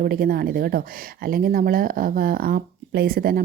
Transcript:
കണ്ടുപിടിക്കുന്നതാണിത് കേട്ടോ. അല്ലെങ്കിൽ നമ്മൾ ആ പ്ലേസിൽ തന്നെ.